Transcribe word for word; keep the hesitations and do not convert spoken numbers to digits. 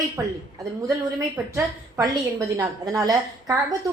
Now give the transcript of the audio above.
பள்ளி, அது முதல் உரிமை பெற்ற பள்ளி என்பதினால். அதனால கஅபத்து.